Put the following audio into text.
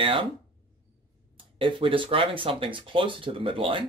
Down. If we're describing something's closer to the midline,